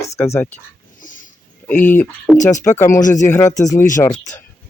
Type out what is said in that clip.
сказати. І ця спека може зіграти злий жарт.